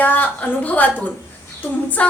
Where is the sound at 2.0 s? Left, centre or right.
Centre.